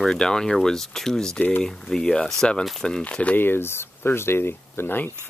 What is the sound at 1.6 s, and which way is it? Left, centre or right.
Speech, centre.